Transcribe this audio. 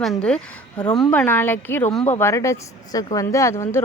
வந்து ரொம்ப நாளைக்கு, ரொம்ப வருடத்துக்கு வந்து அது வந்து.